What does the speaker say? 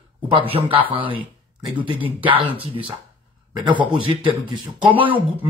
Ou pap janm ka fè anyen. Nèg yo te gen garanti de sa. Mentnan fò poze tèt ou kesyon. Kòman yon gwoup.